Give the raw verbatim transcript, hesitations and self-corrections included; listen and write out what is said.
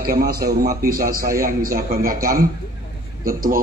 Agama saya hormati, saya sayangi, saya banggakan. Ketua.